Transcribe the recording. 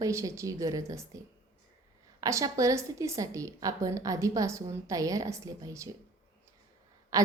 पैशाची गरज असते. अशा परिस्थितीसाठी आपण आधीपासून तयार असले पाहिजे.